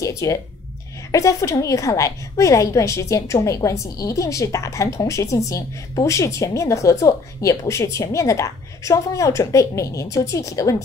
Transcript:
解决。而在傅成玉看来，未来一段时间，中美关系一定是打谈同时进行，不是全面的合作，也不是全面的打，双方要准备每年就具体的问题。